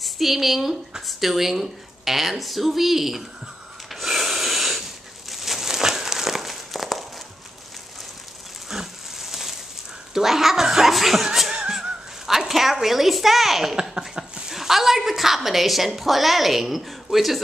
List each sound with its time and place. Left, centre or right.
0.0 s a woman's voice: centre
3.9 s snort: centre
5.3 s crumpling: centre
8.6 s a sound: centre
10.1 s speech: centre
11.5 s music: centre
12.8 s a woman's voice: centre
14.2 s a sound: right
14.5 s a woman's voice: centre